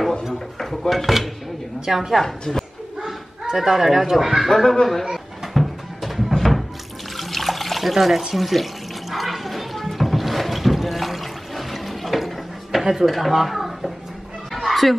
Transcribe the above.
姜片，再倒点料酒，再倒点清水，太准了哈。最。